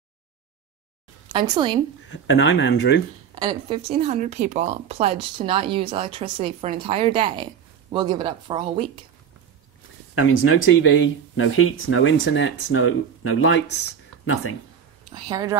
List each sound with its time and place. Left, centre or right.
1.5 s speech: centre
2.0 s speech: left
3.3 s speech: centre
10.1 s speech: left
15.0 s speech: centre